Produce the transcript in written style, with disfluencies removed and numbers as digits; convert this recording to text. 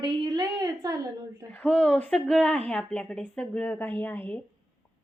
ही लय चालन उलट. हो, सगळं आहे आपल्याकडे, सगळं काही आहे.